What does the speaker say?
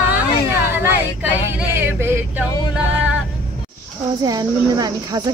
मायालाई कहिले भेटौँला। अब चाहिँ ह्यान्डलुममा हामी खाजा।